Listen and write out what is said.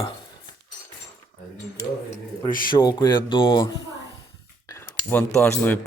Прищолкує до вантажної.